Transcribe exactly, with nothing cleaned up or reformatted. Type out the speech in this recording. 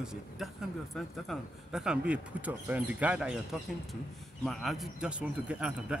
That can be offensive. That can that can be a put off. And the guy that you're talking to might actually just want to get out of that.